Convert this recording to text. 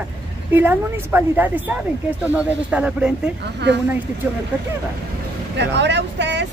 Y las municipalidades saben que esto no debe estar al frente de una institución educativa. Claro, ahora ustedes